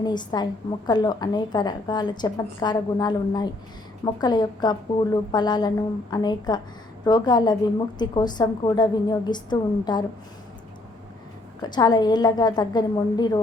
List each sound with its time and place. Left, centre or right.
0.0 s a woman's voice: centre
11.6 s a woman's voice: centre